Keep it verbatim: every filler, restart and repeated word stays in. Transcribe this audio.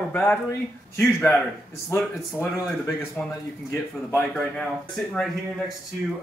Battery. Huge battery. It's, li it's literally the biggest one that you can get for the bike right now. Sitting right here next to